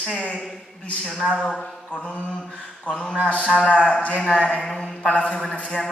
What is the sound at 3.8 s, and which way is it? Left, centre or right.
Speech, left.